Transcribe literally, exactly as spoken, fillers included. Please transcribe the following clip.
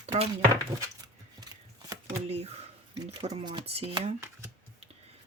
Травня. Поліг. Інформація.